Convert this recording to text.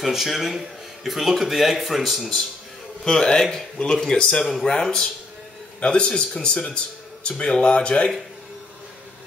Consuming. If we look at the egg, for instance, per egg, we're looking at 7 grams. Now this is considered to be a large egg.